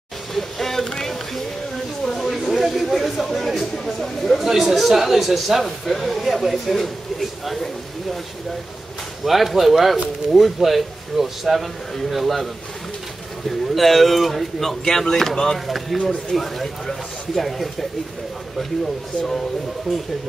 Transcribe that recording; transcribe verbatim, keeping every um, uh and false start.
Every I thought you said seven. I thought you said seven. Yeah, but if you hit eight, you know how to shoot dice? Where I play, where, I, where we play, you roll seven or you hit eleven. Hello, not gambling, Bob. Like he rolled an eight, right? He gotta catch that eight back. But he rolled a seven, and the queen catch.